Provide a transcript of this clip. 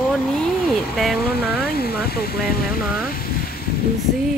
นี่แรงแล้วนะหิมะตกแรงแล้วนะ ดูสิ